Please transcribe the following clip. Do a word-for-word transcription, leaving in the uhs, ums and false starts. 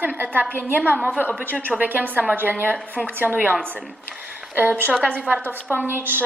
Tym etapie nie ma mowy o byciu człowiekiem samodzielnie funkcjonującym. Przy okazji warto wspomnieć, że